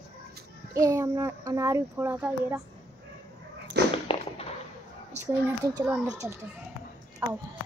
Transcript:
ये हमने अनार भी फोड़ा था, ये रहा, इसको यहीं रखते हैं। चलो अंदर चलते हैं, आओ।